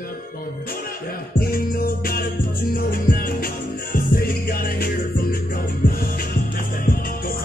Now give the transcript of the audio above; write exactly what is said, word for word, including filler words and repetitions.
Up on it. Yeah, you ain't know about it, but you know now. Say you gotta hear it from the go now. That's that.